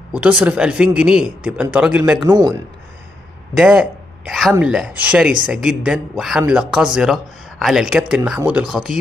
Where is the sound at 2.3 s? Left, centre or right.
Centre.